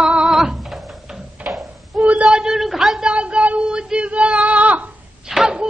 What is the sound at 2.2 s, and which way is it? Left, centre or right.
Speech, centre.